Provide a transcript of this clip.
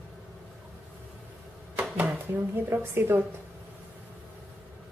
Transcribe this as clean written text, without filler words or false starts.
Nátrium-hidroxidot.